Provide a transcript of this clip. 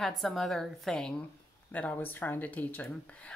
Had some other thing that I was trying to teach him.